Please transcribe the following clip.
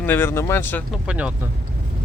Наверное, менше, ну, понятно.